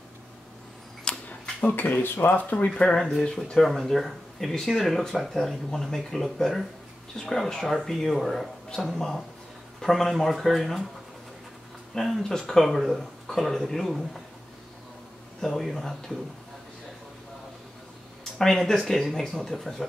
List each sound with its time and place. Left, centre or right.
1.0 s a sound: centre
2.1 s speech: left
2.5 s speech: left
3.0 s speech: centre
3.6 s speech: centre
12.2 s speech: centre
15.4 s speech: centre
18.4 s speech: centre